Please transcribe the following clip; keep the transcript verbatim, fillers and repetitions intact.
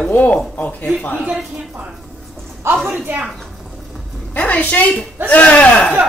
Warm. Oh, campfire. You, you get a campfire. I'll put it down. Hey, sheep! Let's go.